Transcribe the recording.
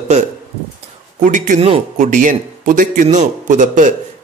കുടിക്കുന്നു കുടിയൻ, പുതയ്ക്കുന്നു പുതപ്പ്.